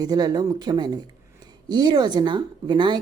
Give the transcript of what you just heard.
విధులలో ముఖ్యమైనవి. ఈ రోజున వినాయక.